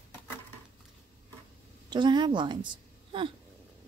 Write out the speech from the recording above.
Doesn't have lines. Huh.